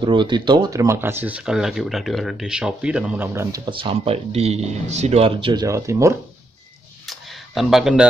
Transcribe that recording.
Bro Tito, terima kasih sekali lagi udah di order di Shopee dan mudah-mudahan cepat sampai di Sidoarjo, Jawa Timur tanpa kendala.